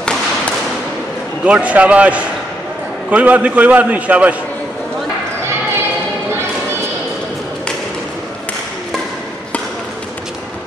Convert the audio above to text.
Good, शाबाश। कोई बात नहीं, कोई बात नहीं, शाबाश।